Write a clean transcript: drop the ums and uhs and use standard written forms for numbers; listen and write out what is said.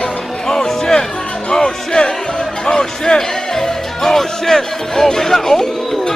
Oh shit! Oh shit! Oh shit! Oh shit! Oh, mira! Oh.